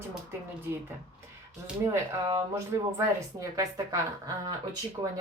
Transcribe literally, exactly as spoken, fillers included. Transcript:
Активно діяти. Зрозуміли, Е, можливо, в вересні якась така е, очікування.